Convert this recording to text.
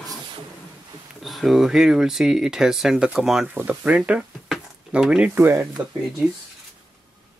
So here you will see it has sent the command for the printer. Now we need to add the pages.